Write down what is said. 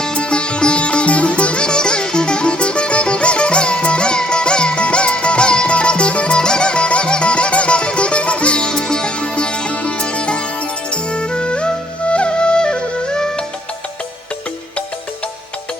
(no speech)